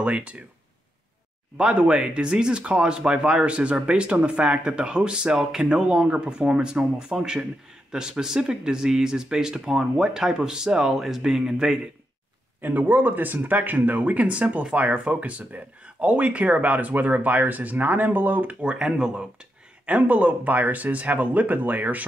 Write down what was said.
Relate to. By the way, diseases caused by viruses are based on the fact that the host cell can no longer perform its normal function. The specific disease is based upon what type of cell is being invaded. In the world of disinfection, though, we can simplify our focus a bit. All we care about is whether a virus is non-enveloped or enveloped. Enveloped viruses have a lipid layer.